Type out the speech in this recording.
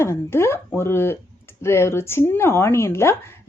வந்து ஒரு சின்ன ஆனியனில்